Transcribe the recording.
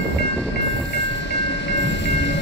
(no speech)